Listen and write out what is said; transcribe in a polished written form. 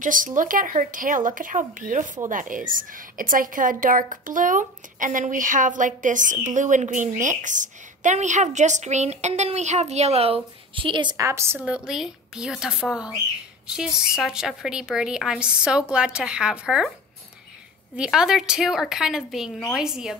Just look at her tail. Look at how beautiful that is. It's like a dark blue, and then we have like this blue and green mix. Then we have just green, and then we have yellow. She is absolutely beautiful. She is such a pretty birdie. I'm so glad to have her. The other two are kind of being noisy.